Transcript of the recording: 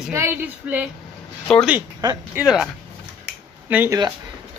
गई डिस्प्ले। तोड़ दी। हाँ, इधर आ, नहीं इधर आ।